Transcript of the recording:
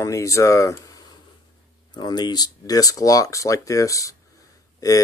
On these disc locks like this.